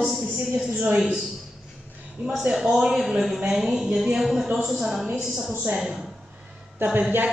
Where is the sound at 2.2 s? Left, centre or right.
Centre.